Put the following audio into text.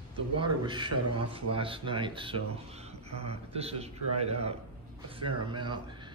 The water was shut off last night, so this has dried out a fair amount.